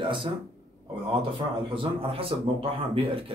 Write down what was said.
الأسى أو العاطفة، الحزن، على حسب موقعها بالكلمة.